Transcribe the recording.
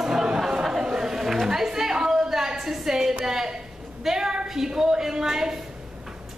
I say all of that to say that there are people in life.